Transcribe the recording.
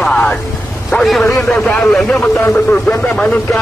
போட்டி வருகின்ற சார் ஐயமுத்தான்பட்டி சேர்ந்த மணிக்கா.